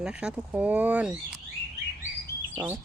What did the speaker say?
นะคะทุกคน สอง